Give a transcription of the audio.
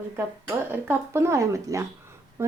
ഒരു കപ്പ് എന്ന് പറയാൻ പറ്റില്ല,